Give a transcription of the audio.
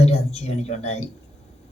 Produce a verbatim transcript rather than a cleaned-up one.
ഒരു അതിശയം എനിക്കുണ്ടായി.